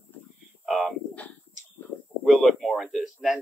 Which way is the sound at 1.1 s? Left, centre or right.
Left.